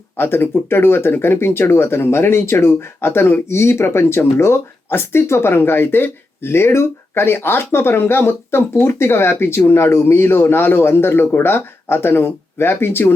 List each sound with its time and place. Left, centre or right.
0.2 s speech: left